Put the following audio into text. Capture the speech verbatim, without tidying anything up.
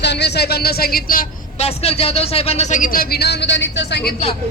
दानवे साहेबांना सांगितलं, भास्कर जाधव साहेबांना सांगितलं, विना अनुदानितचा सांगितला.